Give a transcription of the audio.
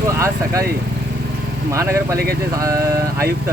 आज सकाळी महानगरपालिकेचे आयुक्त.